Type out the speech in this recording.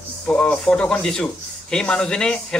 ফটোখন দিছোঁ, সেই মানুহজনে।